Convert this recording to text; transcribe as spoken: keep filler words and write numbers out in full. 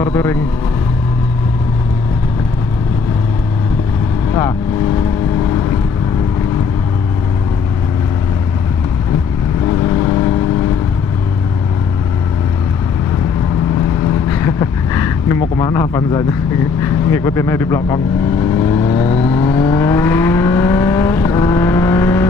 Touring. Ah. Ini mau kemana Avanzanya? Ngikutin aja di belakang.